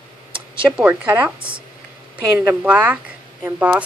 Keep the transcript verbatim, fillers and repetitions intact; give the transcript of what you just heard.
chipboard cutouts, painted them black, embossed.